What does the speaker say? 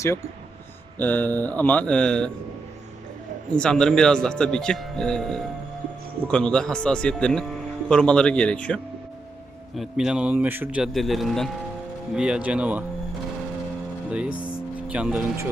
Yok. Ama insanların biraz daha tabii ki bu konuda hassasiyetlerini korumaları gerekiyor. Evet, Milano'nun meşhur caddelerinden Via Genova'dayız. Dükkanların çoğu.